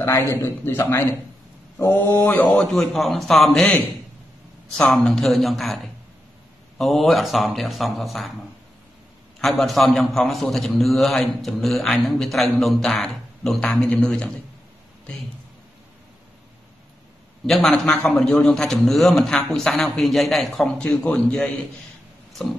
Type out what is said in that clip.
ដៃទេ ដូចសប្ងៃនេះ អូយអូជួយផង សមទេ សមនឹងធ្វើយ៉ាងកើតទេ? អូយអត់សមទេ អត់សមសសាមកហើយ។ បើសមយ៉ាងផង សួរថាជំនឿហើយ ជំនឿអញហ្នឹងវាត្រូវនឹងដូនតាទេ? ដូនតាមានជំនឿអញ្ចឹងទេ? ទេ។ អញ្ចឹងបានអាត្មាខំបញ្យល់ខ្ញុំថា ជំនឿមិនថាពូជសាសនាគេនិយាយដែរ ខំជឿក៏និយាយ។